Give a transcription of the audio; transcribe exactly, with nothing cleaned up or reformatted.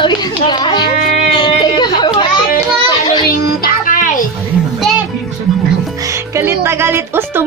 Guys. Thank you for watching. Following Kakay. Galit na galit. Gusto.